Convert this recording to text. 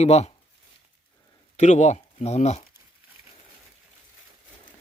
이거 봐. 들어봐. 나왔나?